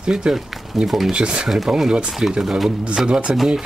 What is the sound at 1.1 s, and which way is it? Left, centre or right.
Speech, right.